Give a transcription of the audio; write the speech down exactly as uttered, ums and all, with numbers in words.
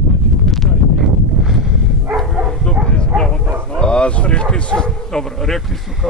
Znači, to je taj dio. Dobro, nisam ja onda znao. Rekli su, dobro, rekli su kao